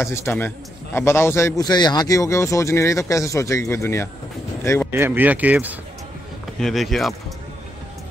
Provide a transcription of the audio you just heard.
System है। अब बताओ उसे यहाँ की होके वो सोच नहीं रही तो कैसे सोचेगी कोई दुनिया। एक ये भैया केव्स, ये देखिए आप।